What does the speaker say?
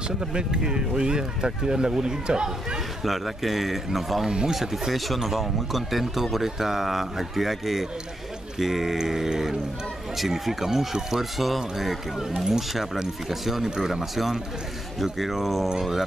También que hoy día está activa en la comuna de Quinchamalco. La verdad es que nos vamos muy satisfechos, nos vamos muy contentos por esta actividad que significa mucho esfuerzo, mucha planificación y programación. Yo quiero dar